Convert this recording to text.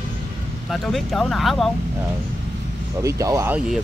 Mà tôi biết chỗ nào ở không? Rồi biết chỗ ở gì.